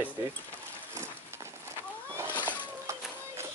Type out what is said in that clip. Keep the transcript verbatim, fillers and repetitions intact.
Dude.